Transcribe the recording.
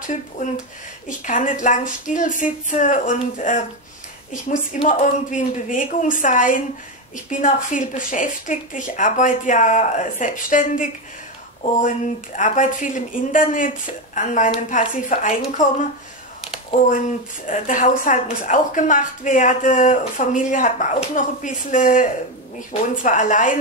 Typ und ich kann nicht lang still sitzen und ich muss immer irgendwie in Bewegung sein. Ich bin auch viel beschäftigt, ich arbeite ja selbstständig und arbeite viel im Internet an meinem passiven Einkommen. Und der Haushalt muss auch gemacht werden, Familie hat man auch noch ein bisschen, ich wohne zwar allein.